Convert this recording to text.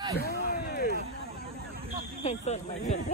Mày sơn.